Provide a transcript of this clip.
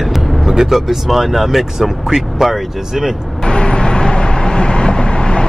I get up this morning and make some quick porridge, you see me?